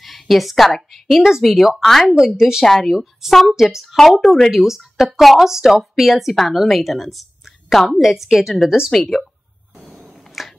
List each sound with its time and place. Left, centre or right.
0.0 s a sound: centre
0.9 s a woman's voice: centre
2.1 s speech: centre
2.6 s a woman's voice: centre
3.5 s a woman's voice: centre
3.9 s a woman's voice: centre
8.9 s a woman's voice: centre
9.8 s a sound: centre
10.4 s finger snapping: centre